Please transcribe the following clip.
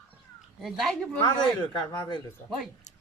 ए, जाय की. माझा येईल का? माझा येईल का? होय.